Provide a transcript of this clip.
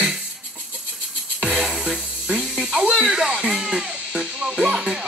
I will that.